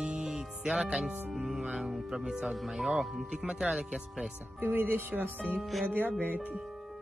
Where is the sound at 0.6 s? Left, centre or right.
Centre.